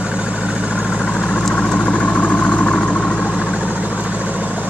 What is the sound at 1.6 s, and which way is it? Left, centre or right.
Vehicle, left.